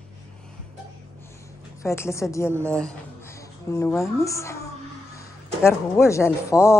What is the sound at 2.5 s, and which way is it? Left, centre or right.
A woman's voice, centre.